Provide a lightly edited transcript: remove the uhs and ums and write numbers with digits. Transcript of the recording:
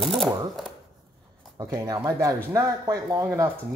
To work. Okay, now my battery's not quite long enough to